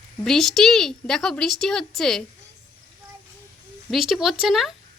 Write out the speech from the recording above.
বৃষ্টি, দেখো বৃষ্টি হচ্ছে। বৃষ্টি পড়ছে না?